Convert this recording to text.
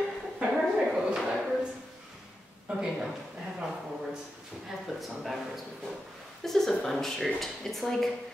Am I wearing my clothes backwards? Okay, no, I have it on forwards. I have put this on backwards before. This is a fun shirt. It's like